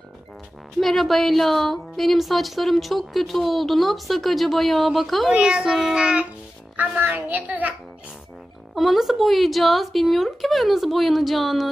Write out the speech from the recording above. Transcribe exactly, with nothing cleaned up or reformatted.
Merhaba Ela. Benim saçlarım çok kötü oldu. Ne yapsak acaba ya? Bakar mısın? Boyalım. Ama önce düzeltmiş. Ama nasıl boyayacağız? Bilmiyorum ki ben nasıl boyanacağını.